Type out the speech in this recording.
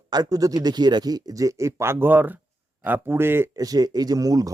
আরেকটু যদি দেখিয়ে রাখি যে এই পাকঘর পুড়ে এসে এই যে মূল ঘর।